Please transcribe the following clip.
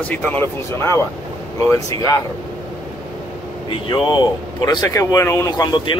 Taxista no le funcionaba lo del cigarro. Y yo, por eso es que es bueno uno cuando tiene